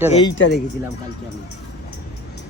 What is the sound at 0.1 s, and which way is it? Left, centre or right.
Speech, centre.